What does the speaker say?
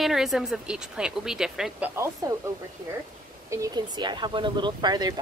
Mannerisms of each plant will be different, but also over here, and you can see I have one a little farther